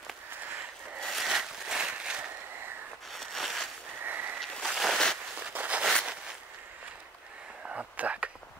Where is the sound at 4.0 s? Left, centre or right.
Right.